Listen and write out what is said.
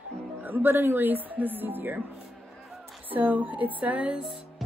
But anyways, this is easier. So it says